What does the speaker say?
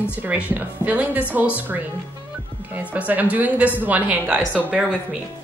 Consideration of filling this whole screen. Okay, especially I'm doing this with one hand, guys, so bear with me.